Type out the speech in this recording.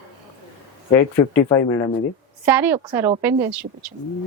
855 madam ఇది. శారీ ఒకసారి open చేసి చూపించండి.